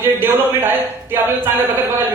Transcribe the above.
जे डेव्हलपमेंट आहे ते आपल्याला चांगल्या प्रकारे बघायला.